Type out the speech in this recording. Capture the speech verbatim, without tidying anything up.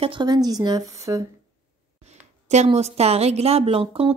quatre-vingt-dix-neuf. Thermostat réglable en.